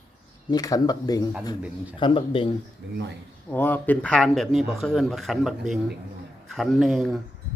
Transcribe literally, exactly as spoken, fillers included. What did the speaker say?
มีขันบักเบง ขันเบง ขันบักเบง เบงหน่อย อ๋อเป็นพานแบบนี้บอกเขาเอิ้นว่าขันบักเบง เบงหน่อย ขันหนึ่ง